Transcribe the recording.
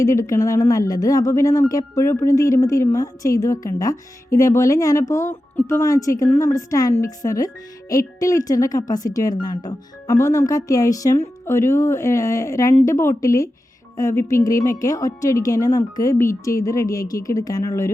ചെയ്തെടുക്കുന്നതാണ് നല്ലത്. അപ്പോൾ പിന്നെ നമുക്ക് എപ്പോഴും എപ്പോഴും തീരുമ്പോൾ തീരുമ്പോൾ ചെയ്ത് വെക്കണ്ട. ഇതേപോലെ ഞാനപ്പോൾ ഇപ്പോൾ വാങ്ങിച്ചേക്കുന്നത് നമ്മുടെ സ്റ്റാൻഡ് മിക്സർ 8 ലിറ്ററിന്റെ കപ്പാസിറ്റി വരുന്നതാണ് കേട്ടോ. അപ്പോൾ നമുക്ക് അത്യാവശ്യം ഒരു 2 ബോട്ടിൽ വിപ്പിംഗ് ക്രീമൊക്കെ ഒറ്റയടിക്ക് തന്നെ നമുക്ക് ബീറ്റ് ചെയ്ത് റെഡിയാക്കിയൊക്കെ എടുക്കാനുള്ളൊരു.